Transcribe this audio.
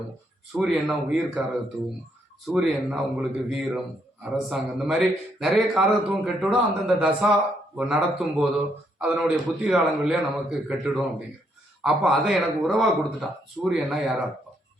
சூரியன்னா உயிர் காரகத்துவம், சூரியன்னா உங்களுக்கு வீரம், அரசாங்கம், இந்த மாதிரி நிறைய காரகத்துவம் கெட்டுடும். அந்தந்த தசா நடத்தும் போதோ அதனுடைய புத்தி காலங்கள்லயோ நமக்கு கெட்டுடும் அப்படிங்கிற. அப்போ அதை எனக்கு உறவாக கொடுத்துட்டான். சூரியன்னா யாரா அப்பா.